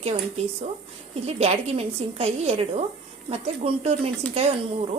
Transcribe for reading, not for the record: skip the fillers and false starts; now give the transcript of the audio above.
ಒಂದು ಪೀಸು. ಇಲ್ಲಿ ಬ್ಯಾಡಗಿ ಮೆಣಸಿನ್ಕಾಯಿ 2 ಮತ್ತು ಗುಂಟೂರು ಮೆಣಸಿನ್ಕಾಯಿ ಒಂದು 3.